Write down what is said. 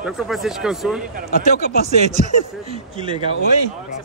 Até o capacete cansou. Até o capacete. Que legal. Oi?